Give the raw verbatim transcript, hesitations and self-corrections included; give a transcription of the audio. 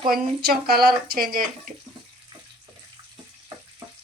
కొంచెం colour change అయ్యేటట్టు.